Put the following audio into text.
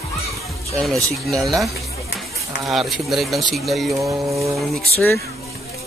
So ayan, may signal na. Naka-receive na rin ng signal yung mixer.